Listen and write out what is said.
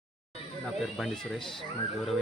నా పేరు బండి సురేష్. మా గౌరవ.